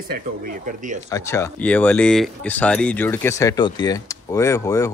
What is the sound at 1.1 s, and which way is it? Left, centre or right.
Speech, centre.